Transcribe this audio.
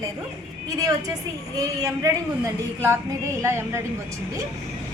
లేదు. ఇది వచ్చేసి ఎంబ్రాయిడింగ్ ఉందండి. ఈ క్లాత్ మీద ఇలా ఎంబ్రాయిడింగ్ వచ్చింది.